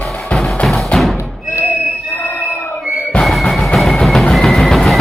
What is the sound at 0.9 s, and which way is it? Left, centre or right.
Music, left.